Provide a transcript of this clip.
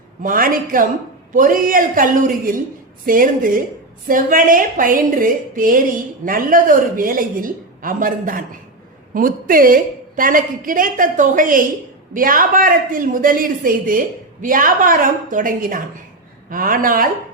மாணிக்கம் பொறியியல் கல்லூரியில் சேர்ந்து செவ்வனே பயின்று தேறி நல்லதொரு வேலையில் அமர்ந்தான். முத்து தனக்கு கிடைத்த தொகையை வியாபாரத்தில் முதலீடு செய்து வியாபாரம் தொடங்கினான். ஆனால்